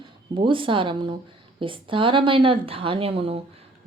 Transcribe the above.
భూసారమును, విస్తారమైన ధాన్యమును.